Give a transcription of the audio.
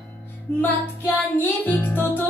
Matka nie wie, kto to.